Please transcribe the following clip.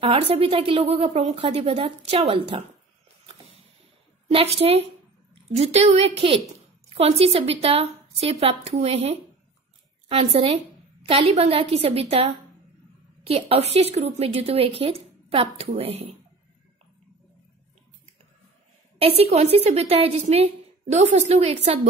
आहड़ सभ्यता के लोगों का प्रमुख खाद्य पदार्थ चावल था। नेक्स्ट है, जुते हुए खेत कौन सी सभ्यता से प्राप्त हुए हैं? आंसर है कालीबंगा की सभ्यता के अवशेष के रूप में जुते हुए खेत प्राप्त हुए हैं। ऐसी कौन सी सभ्यता है जिसमें दो फसलों को एक साथ